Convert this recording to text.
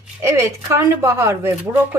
Evet, karnabahar ve brokoli.